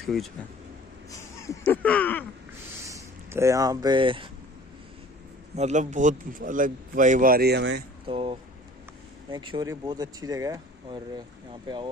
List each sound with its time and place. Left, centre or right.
1.1 s speech: centre
2.9 s speech: centre
5.6 s a man's voice: right
8.1 s speech: right